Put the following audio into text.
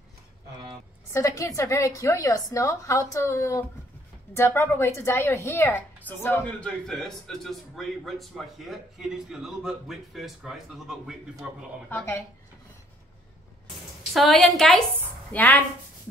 So the kids are very curious, no? How to the proper way to dye your hair. So what I'm going to do first is just re-rinse my hair. Hair needs to be a little bit wet first, Grace. A little bit wet before I put it on. Okay. Okay. So, ayan guys. Yan.